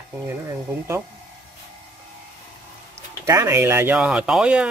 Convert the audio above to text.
Nó ăn cũng tốt. Cá này là do hồi tối á,